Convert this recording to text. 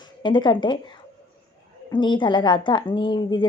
ఎందుకంటే నీ తలరాత, నీ విధి.